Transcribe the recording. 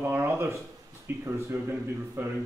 Our other speakers who are going to be referring